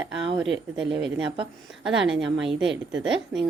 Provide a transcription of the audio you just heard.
ആ ഒരു ഇതല്ലേ വരുന്നത്. അപ്പം അതാണ് ഞാൻ മൈദ എടുത്തത്.